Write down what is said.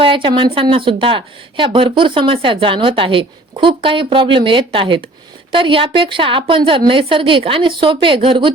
वयाच्या माणसांना सुद्धा ह्या भरपूर समस्या जाणवत आहे, खूप काही प्रॉब्लेम येत आहेत. तर यापेक्षा आपण जर नैसर्गिक आणि सोपे घरगुती